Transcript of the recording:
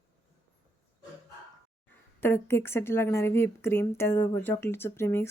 तर केकसाठी लागणारे whip cream, त्याचबरोबर चॉकलेटचं प्रीमिक्स.